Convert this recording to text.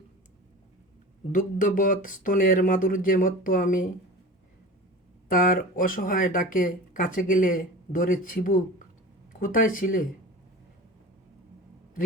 দুগ্ধবৎ স্তনের মাধুর্যে মত্ত আমি। তার অসহায় ডাকে কাছে গেলে ধরে চিবুক, কোথায় ছিলে?